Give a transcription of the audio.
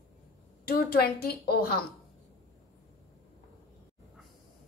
220 ohm.